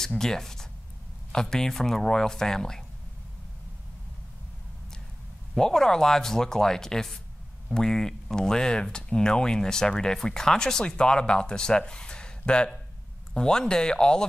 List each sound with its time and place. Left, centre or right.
0.2 s speech: centre
5.5 s speech: centre